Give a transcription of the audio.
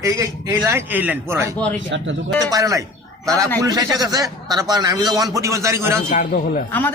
এই এই এই লাইন, এই লাইন পড়াই করতে পারে নাই তারা। পুলিশ এসে গেছে, তারা পারে না। আমি 141 জারি করে আনছি। আমাদের।